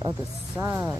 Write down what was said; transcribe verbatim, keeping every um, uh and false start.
Other side.